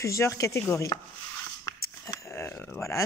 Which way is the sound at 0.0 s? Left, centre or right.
Left.